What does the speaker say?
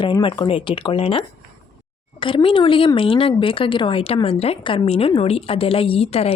Grind ಮಾಡ್ಕೊಂಡು ಎತ್ತಿಟ್ಕೊಳ್ಳೋಣ. ಕರ್ಮೀನು ಹೋಳಿಗೆ ಮೈನಾಗಿ ಬೇಕಾಗಿರೋ item ಅಂದರೆ ಕರ್ಮೀನು. ನೋಡಿ, ಅದೆಲ್ಲ ಈ ಥರ.